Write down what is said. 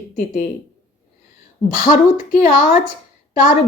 ভিত্তিতে। ভারতকে আজ তার।